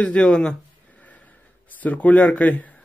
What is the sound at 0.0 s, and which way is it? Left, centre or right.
Speech, centre.